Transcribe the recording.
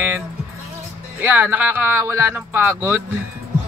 And yeah, nakakawala ng pagod.